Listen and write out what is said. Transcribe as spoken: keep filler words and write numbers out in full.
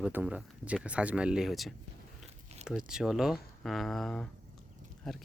তোমরা, যে সার্চ মারলেই হয়েছে। তো চলো, আর।